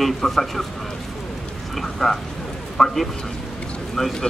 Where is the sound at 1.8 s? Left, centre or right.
Centre.